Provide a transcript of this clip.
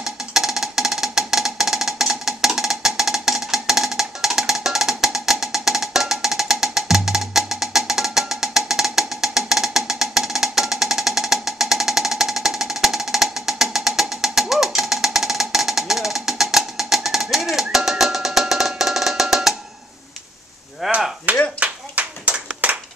Woo! Yeah. Hit it. Yeah. Yeah.